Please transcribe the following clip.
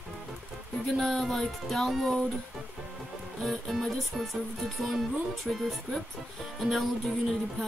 You're gonna like download in my Discord server the join room trigger script and download the Unity.